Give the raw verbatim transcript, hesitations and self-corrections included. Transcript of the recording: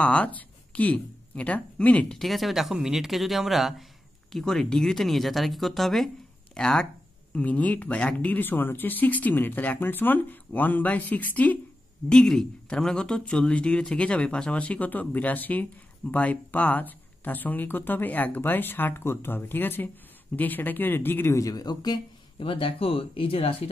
পাঁচ কি এটা মিনিট, ঠিক আছে। এবার দেখো মিনিটকে যদি আমরা কি করি ডিগ্রিতে নিয়ে যাই তাহলে কি করতে হবে, এক মিনিট বা এক ডিগ্রি সমান হচ্ছে সিক্সটি মিনিট, তাহলে এক মিনিট সমান one by sixty degree, তার মানে কত চল্লিশ ডিগ্রি থেকে যাবে, পাশাপাশি কত বিরাশি বাই পাঁচ, তার সঙ্গে করতে হবে এক বাই ষাট করতে হবে, ঠিক আছে। দিয়ে সেটা কি হয়ে যাবে ডিগ্রি হয়ে যাবে। ওকে, এবার দেখো এই যে রাশিটা।